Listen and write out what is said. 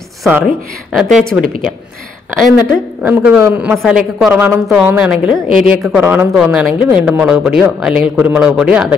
തേച്ച് പിടിപ്പിക്കാം. എന്നിട്ട് നമുക്ക് മസാലയൊക്കെ കുറവാണെന്ന് തോന്നുകയാണെങ്കിൽ, ഏരിയയൊക്കെ കുറവാണെന്ന് തോന്നുകയാണെങ്കിൽ വീണ്ടും മുളക് പൊടിയോ അല്ലെങ്കിൽ കുരുമുളക് പൊടിയോ.